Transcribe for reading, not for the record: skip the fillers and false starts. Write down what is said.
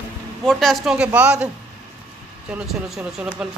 वो टेस्टों के बाद। चलो चलो चलो चलो।